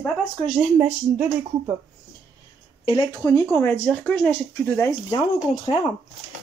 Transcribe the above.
C'est pas parce que j'ai une machine de découpe électronique, on va dire, que je n'achète plus de dice, bien au contraire.